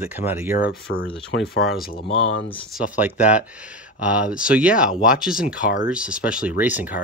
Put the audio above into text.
That come out of Europe for the 24 Hours of Le Mans, stuff like that. So yeah, watches and cars, especially racing cars.